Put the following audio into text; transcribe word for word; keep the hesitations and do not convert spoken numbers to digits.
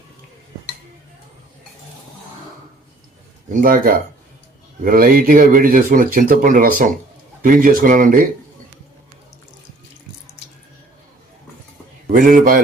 ఇందాక లైట్గా వేడి చేసుకున్న చింతపండు రసం క్లీన్ చేసుకున్నానండి. వెల్లుల్లిపాయ.